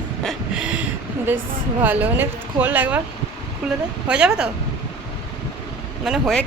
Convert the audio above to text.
বেশ ভালো। মানে খোল একবার, খুলে দে, হয়ে যাবে তো? মানে হয়ে।